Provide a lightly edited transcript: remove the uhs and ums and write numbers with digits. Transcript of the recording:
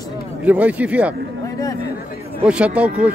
اللي بغيتي فيها. واش عطاوك؟ واش؟